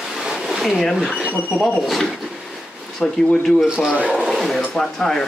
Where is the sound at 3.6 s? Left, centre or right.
Centre.